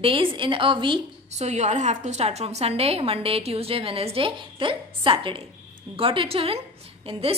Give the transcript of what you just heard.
Days in a week. So you all have to start from Sunday, Monday, Tuesday, Wednesday till Saturday. Got it, children? In this